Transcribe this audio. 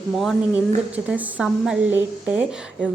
Morning எந்திரிச்சதே செம்ம late.